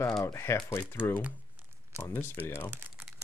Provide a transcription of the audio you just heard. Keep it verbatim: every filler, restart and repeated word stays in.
About halfway through on this video.